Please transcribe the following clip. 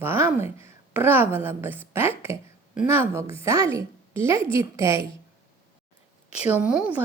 Вами правила безпеки на вокзалі для дітей. Чому